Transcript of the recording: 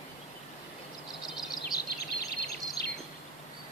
(no speech)